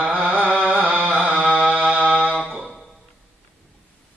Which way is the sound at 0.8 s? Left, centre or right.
Right.